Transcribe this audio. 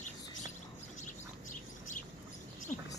So small.